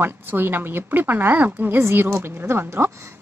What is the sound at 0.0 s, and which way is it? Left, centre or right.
A woman's voice, right.